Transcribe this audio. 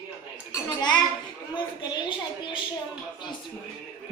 Уже мы с Гришей пишем письма.